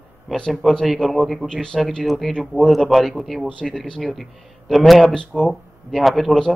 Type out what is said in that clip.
मैं सिंपल से ये करूँगा कि कुछ इस तरह की चीज़ें होती हैं जो बहुत ज़्यादा बारीक होती हैं, वो सही तरीके से नहीं होती। तो मैं अब इसको यहाँ पे थोड़ा सा।